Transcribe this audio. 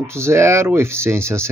0, eficiência